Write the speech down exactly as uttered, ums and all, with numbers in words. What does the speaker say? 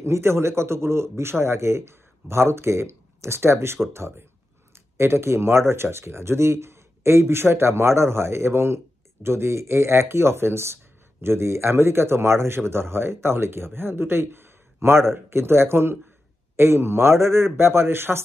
নিতে হলে কতগুলো বিষয় আগে ভারতকে এস্টাবলিশ করতে হবে। এটা কি মার্ডার চার্জ কিনা। যদি এই বিষয়টা মার্ডার হয় এবং যদি এই একই অফেন্স যদি আমেরিকাতেও মার্ডার হিসেবে ধরা হয় তাহলে কি হবে? হ্যাঁ, দুটাই মার্ডার, কিন্তু এখন এই মার্ডারের ব্যাপারে শাস্তি।